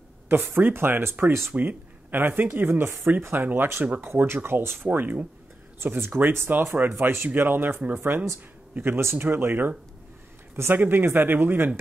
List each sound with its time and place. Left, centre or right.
0.3 s speech: right
1.5 s speech: right
3.8 s speech: right
4.1 s speech: right
5.8 s speech: right